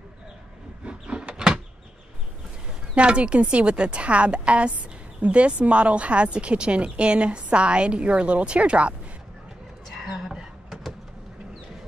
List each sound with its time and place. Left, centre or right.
0.8 s vehicle: right
2.9 s a woman's voice: right
9.9 s a sound: centre